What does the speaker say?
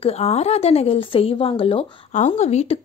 ஆராதனைகள் செய்வாங்களோ அவங்க வீட்டுக்கு.